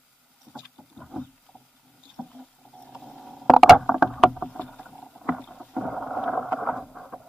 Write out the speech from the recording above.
(no speech)